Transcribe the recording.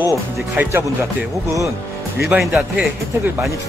이제 가입자분들한테 혹은 일반인들한테 혜택을 많이.